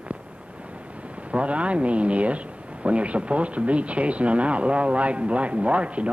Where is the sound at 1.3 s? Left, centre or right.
Right.